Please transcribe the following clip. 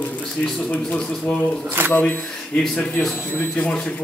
Спаси, Иисус, славы, и всякия сущия можете.